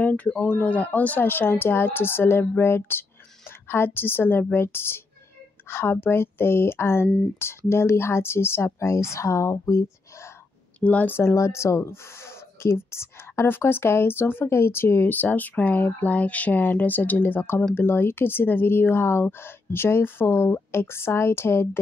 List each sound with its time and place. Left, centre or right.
0.0 s speech: left
10.8 s speech: left
11.1 s speech: left